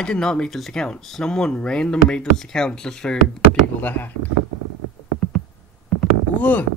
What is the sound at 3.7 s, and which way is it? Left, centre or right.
Speech, left.